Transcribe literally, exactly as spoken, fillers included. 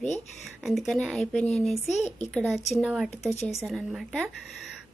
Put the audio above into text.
అందుకనే అయిపోయినాయి అనేసి ఇక్కడ చిన్న వాటితో చేశాను అనమాట.